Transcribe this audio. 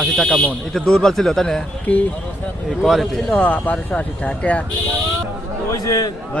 80 টাকা মন। এটা দুর্বল ছিল তাই না? কি? এই কোয়ালিটি ছিল 1280 টাকা। ওই যে।